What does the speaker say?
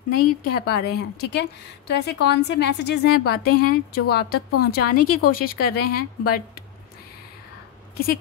नहीं कह पा रहे हैं, ठीक है। तो ऐसे कौन से मैसेजेस हैं, बातें हैं जो वो आप तक पहुंचाने की कोशिश कर रहे हैं, बट किसी